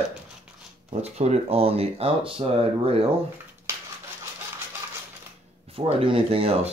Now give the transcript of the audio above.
Let's put it on the outside rail. Before I do anything else,